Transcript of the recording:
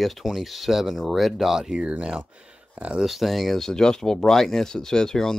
S27 red dot here now. This thing is adjustable brightness, it says here on